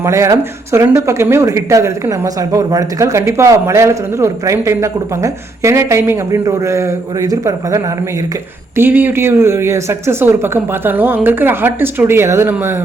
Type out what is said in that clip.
Malayalam. So ரெண்டு பக்கமே ஒரு ஹிட் ஆகிறதுக்கு நம்ம சார்பாக ஒரு வாழ்த்துக்கள். கண்டிப்பாக மலையாளத்தில் வந்துட்டு ஒரு ப்ரைம் டைம் தான் கொடுப்பாங்க. என்ன டைமிங் அப்படின்ற ஒரு எதிர்பார்ப்பாக தான் நானுமே இருக்குது. டிவியுடைய சக்ஸஸ் ஒரு பக்கம் பார்த்தாலும் அங்கே இருக்கிற ஆர்டிஸ்டோடைய, அதாவது நம்ம